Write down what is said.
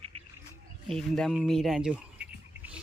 એકદમ મીરા જો.